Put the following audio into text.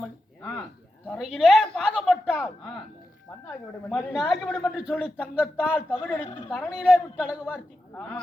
தரையிலே பாதம் பட்டால் மண்ணாகிவிடும் என்று சொல்லி தங்கத்தால் தவிடெடுத்து தரணியிலே விட்டு அழகு வார்த்தை.